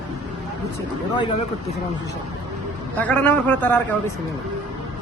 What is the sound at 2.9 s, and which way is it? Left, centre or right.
Speech, centre.